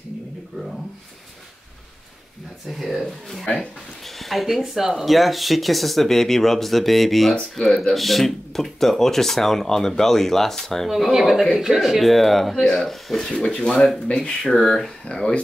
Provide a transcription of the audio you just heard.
Continuing to grow. And that's a head, right? I think so. Yeah, she kisses the baby, rubs the baby. That's good. She put the ultrasound on the belly last time. When we gave her the picture, she was like, Yeah. Yeah. What you want to make sure, I always